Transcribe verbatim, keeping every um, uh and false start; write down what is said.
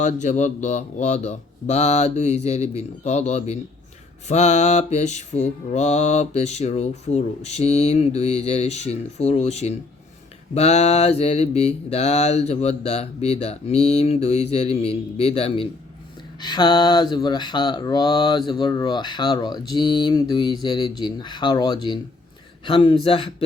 জবর দ গদ, বা দুই জের বিন কদবিন, ফা পেশ ফু, র পেশ রু ফুরু, শিন দুই জের শিন ফুরুশিন, বা জের বি, দাল জবর দা বিদা, মিম দুই জের মিন বিদামিন, হা জবর হা, র জবর র হা র, জিম দুই জের জিন হারজিন, হামজাহ।